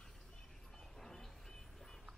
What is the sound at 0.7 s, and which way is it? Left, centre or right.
Music, centre.